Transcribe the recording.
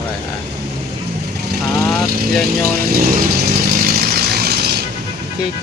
Ayan. At yan yung cake.